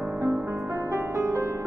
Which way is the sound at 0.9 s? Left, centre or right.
Right.